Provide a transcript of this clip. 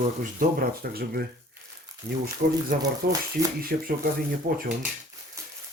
Jakoś dobrać, tak żeby nie uszkodzić zawartości i się przy okazji nie pociąć.